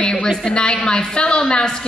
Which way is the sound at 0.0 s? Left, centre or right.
Left.